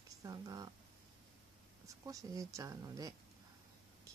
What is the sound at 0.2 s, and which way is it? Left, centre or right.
Speech, centre.